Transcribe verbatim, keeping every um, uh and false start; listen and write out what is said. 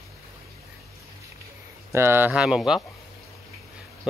À, hai mầm gốc.